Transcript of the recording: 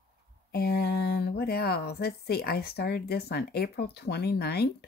And what else? Let's see. I started this on April 29th.